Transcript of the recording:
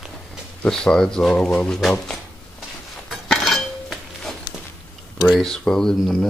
The sides all welded up. Brace welded in the middle.